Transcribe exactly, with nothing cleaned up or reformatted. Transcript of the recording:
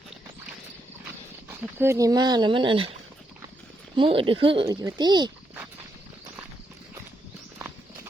เมื่อคืนนี้มานะมันอันน่ะ มืดคืออยู่ที่